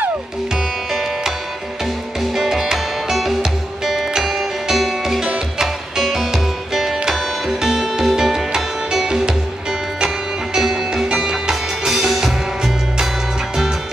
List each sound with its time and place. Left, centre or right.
2.3 s music: centre